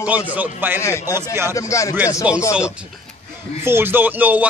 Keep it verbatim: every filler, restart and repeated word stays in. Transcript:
Guns out, violate house cat, brains bounce out. Fools don't know what.